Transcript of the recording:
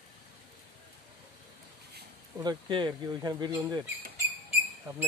ওটা কে আর কি ওইখানে বীরগঞ্জের? আপনি?